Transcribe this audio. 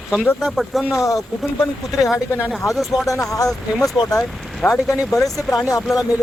समजत नाही पटकन कुठून पण कुत्रे ह्या ठिकाणी. आणि हा जो स्पॉट आहे ना, हा फेमस स्पॉट आहे. ह्या ठिकाणी बरेचसे प्राणी आपल्याला मेले.